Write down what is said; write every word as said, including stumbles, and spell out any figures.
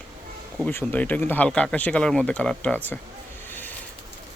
খুবই সুন্দর। এটা কিন্তু হালকা আকাশি কালারের মধ্যে কালারটা আছে।